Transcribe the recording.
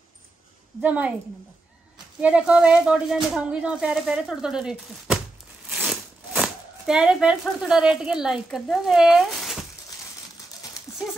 जमा एक नंबर। ये देखो वे दो डिजाइन दिखाऊंगी जो प्यारे प्यारे थोड़े थोड़े रेट के, प्यारे प्यारे थोड़े थोड़ा रेट के। लाइक कर दो वे।